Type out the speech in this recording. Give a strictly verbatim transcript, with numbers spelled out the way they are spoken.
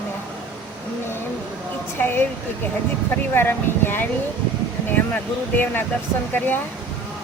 અમને એમ ઈચ્છા એવી હતી કે હજી ફરીવાર અમે અહીંયા આવી અને હમણાં ગુરુદેવના દર્શન કર્યા.